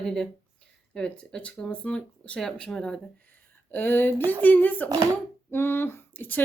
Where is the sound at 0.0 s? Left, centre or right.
Centre.